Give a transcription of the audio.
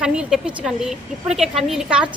కన్నీళ్ళు తెప్పించకండి. ఇప్పటికే కన్నీళ్ళు కార్చి.